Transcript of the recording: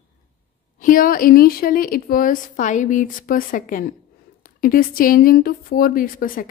Here initially it was 5 beats per second. It is changing to 4 beats per second.